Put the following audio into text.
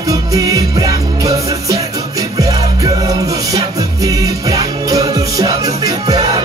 Ти бряг, сърцето ти бряг, към душата ти бряг, душата ти бряг.